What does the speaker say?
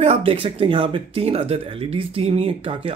आप देख सकते हैं यहाँ पे 3 अदद LEDs दी हुई हैं ताकि।